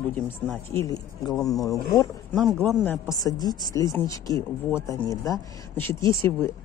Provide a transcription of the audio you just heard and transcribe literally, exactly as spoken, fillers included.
Будем знать. Или головной убор. Нам главное посадить слизнячки. Вот они, да. Значит, если вы